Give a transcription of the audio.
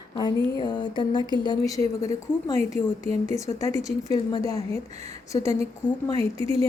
आणि त्यांना किल्ल्यांविषयी वगैरे खूप माहिती होती आणि ते स्वतः टीचिंग फील्डमध्ये आहेत. सो त्यांनी खूप माहिती दिली.